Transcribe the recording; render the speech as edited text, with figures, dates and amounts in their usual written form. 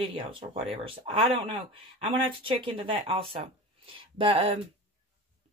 Videos or whatever. So I don't know. I'm going to have to check into that also. But